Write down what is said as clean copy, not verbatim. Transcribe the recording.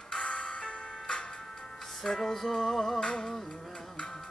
Settles all around.